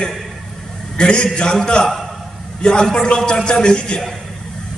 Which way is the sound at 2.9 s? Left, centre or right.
Centre.